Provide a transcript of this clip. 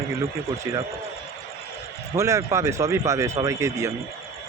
লুকিয়ে করছি, রাখো। হলে পাবে, সবই পাবে, সবাইকে দিই আমি।